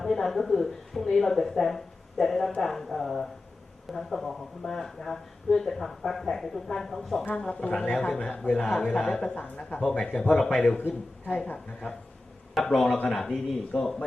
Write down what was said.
เพราะฉะนั้นก็คือพรุ่งนี้เราจะสแตมป์จะได้รับการ ทั้งตมของพม่านะคะเพื่อจะทำ fast track ให้ทุกท่านทั้งสองข้างรับรู้ ประสานแล้วใช่ไหมฮะเวลา ค่ะได้ประสานแล้วค่ะ เพราะ match กันเพราะเราไปเร็วขึ้น ใช่ค่ะ นะครับ รับรองเราขนาดนี้นี่ก็ไม่